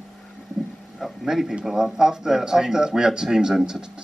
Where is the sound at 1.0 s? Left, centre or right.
Centre.